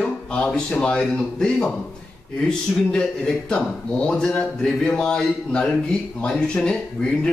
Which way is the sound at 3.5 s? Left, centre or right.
Centre.